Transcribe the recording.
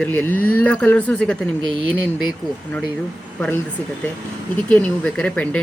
ಇದರಲ್ಲಿ ಎಲ್ಲ ಕಲರ್ಸು ಸಿಗುತ್ತೆ ನಿಮಗೆ, ಏನೇನು ಬೇಕು ನೋಡಿ. ಇದು ಪರ್ಲ್ದು ಸಿಗುತ್ತೆ. ಇದಕ್ಕೆ ನೀವು ಬೇಕಾದ್ರೆ ಪೆಂಡೆಂಟ್.